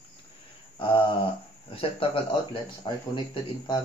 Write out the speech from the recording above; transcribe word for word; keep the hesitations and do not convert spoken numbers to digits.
Uh, receptacle outlets are connected in parallel.